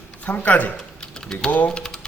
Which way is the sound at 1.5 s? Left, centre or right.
Left.